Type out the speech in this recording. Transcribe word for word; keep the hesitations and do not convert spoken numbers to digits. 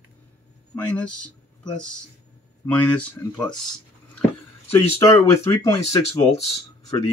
Minus, plus, minus, and plus. So you start with three point six volts for the